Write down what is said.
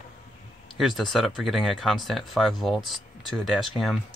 Here's the setup for getting a constant 5 volts to a dash cam.